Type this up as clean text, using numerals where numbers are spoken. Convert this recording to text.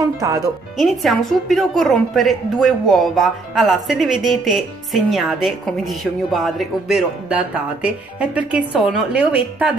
Montato. Iniziamo subito con rompere due uova. Allora, se le vedete segnate, come dice mio padre, ovvero datate, è perché sono le ovetta.